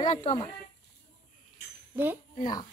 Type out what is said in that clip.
La toma. ¿De? No.